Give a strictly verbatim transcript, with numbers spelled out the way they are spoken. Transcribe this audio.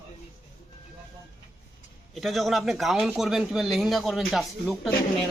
এটা যখন আপনি গাউন করবেন কিংবা লেহেঙ্গা করবেন, জাস্ট লুকটা দেখেন।